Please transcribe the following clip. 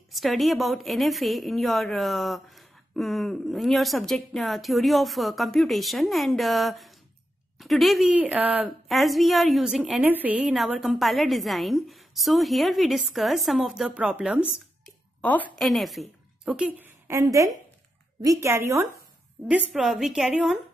Study about NFA in your subject theory of computation, and today we as we are using NFA in our compiler design, so here we discuss some of the problems of NFA. Okay, and then we carry on.